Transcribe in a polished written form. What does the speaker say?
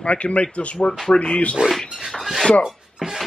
I can make this work pretty easily. So.